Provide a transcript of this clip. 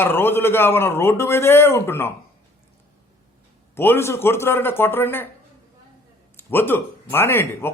రోజులుగా మనం రోడ్డు మీదే ఉంటున్నాం. పోలీసులు కొడుతున్నారంటే కొట్టరండి, వద్దు, మానేయండి.